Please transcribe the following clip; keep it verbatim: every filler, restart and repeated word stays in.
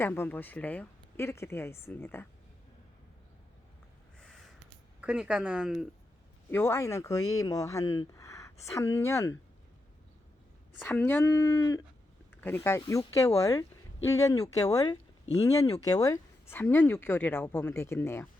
한번 보실래요? 이렇게 되어 있습니다. 그러니까는 요 아이는 거의 뭐 한 삼 년, 삼 년, 그러니까 육 개월, 일 년 육 개월, 이 년 육 개월, 삼 년 육 개월이라고 보면 되겠네요.